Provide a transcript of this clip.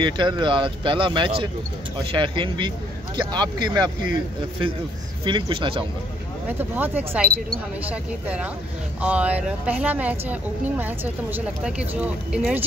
Theatre आज पहला match और शायकीन भी, क्या आपकी, मैं आपकी फीलिंग पूछना चाहूँगा। मैं तो बहुत एक्साइटेड हूँ हमेशा की तरह, और पहला मैच है, ओपनिंग मैच है, तो मुझे लगता है कि जो एनर्जी।